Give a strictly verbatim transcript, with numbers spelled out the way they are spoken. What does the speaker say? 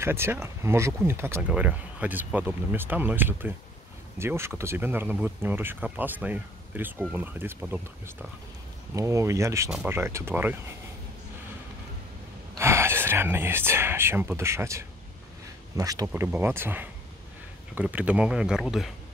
Хотя мужику не так, говоря, ходить по подобным местам, но если ты девушка, то тебе, наверное, будет немножечко опасно и рискованно ходить в подобных местах. Ну, я лично обожаю эти дворы. Здесь реально есть чем подышать, на что полюбоваться. Я говорю, придомовые огороды.